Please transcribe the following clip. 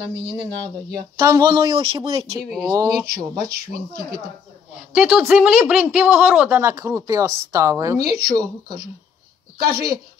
Мені не треба. Я Там воно його ще буде. Дивись, О. нічого, бачиш, він тільки так. Ти тут землі, блін, півогорода на крупі оставив. Нічого, каже. Каже,